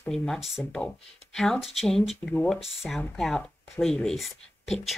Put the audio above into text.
Pretty much simple. How to change your SoundCloud playlist picture.